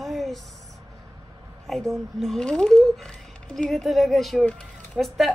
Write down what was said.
I don't know. Hindi ko talaga sure. Basta,